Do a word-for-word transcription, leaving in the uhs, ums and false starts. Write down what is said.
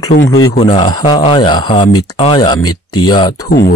Thlung hlui huna ha aya ha mit aya mit tia thung.